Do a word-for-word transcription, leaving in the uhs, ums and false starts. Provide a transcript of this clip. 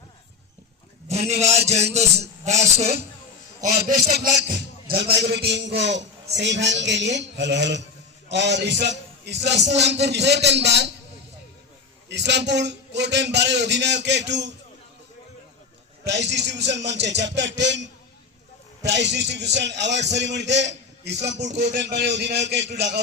धन्यवाद जयंत दास को और best of luck Jalpaiguri team को सेमीफाइनल के लिए। Hello hello. और Islam Islampur Islampur court and bar. Islampur court and বারের অধিনায়ককে একটু প্রাইজ ডিস্ট্রিবিউশন মঞ্চে, chapter ten prize distribution award সেরিমনিতে Islampur court and বারের অধিনায়ককে একটু ডাকা।